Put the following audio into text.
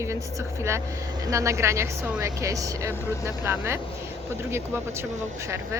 Więc co chwilę na nagraniach są jakieś brudne plamy. Po drugie, Kuba potrzebował przerwy.